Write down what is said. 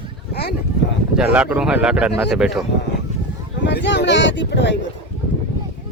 હા ને. જ્યાં લાકડું હોય, લાકડા માથે બેઠો. અમારે જ્યાં હમણાં આ દીપડો આવ્યો હતો.